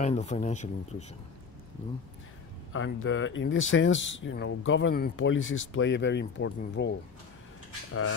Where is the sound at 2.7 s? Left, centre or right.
Left.